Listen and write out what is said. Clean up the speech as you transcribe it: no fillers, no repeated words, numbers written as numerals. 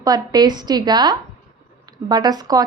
Super టేస్టీగా butter scotch.